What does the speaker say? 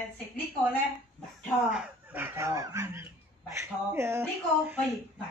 食呢個咧白湯，白湯。白湯。 呢個可以。